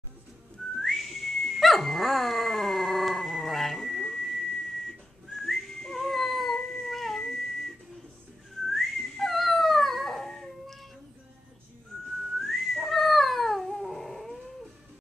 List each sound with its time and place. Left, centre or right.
0.7 s dog: centre
12.4 s cat: centre